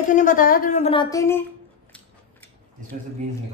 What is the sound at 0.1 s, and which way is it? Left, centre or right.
A woman's voice, left.